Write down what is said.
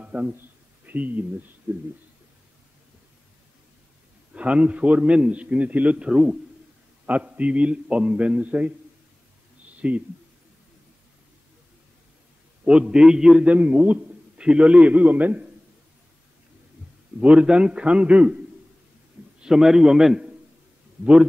Satans fineste list. Han får menneskene til å tro at de vil omvende seg siden. Og det gir dem mot til å leve uomvendt. Hvordan kan du, som er uomvendt, hvordan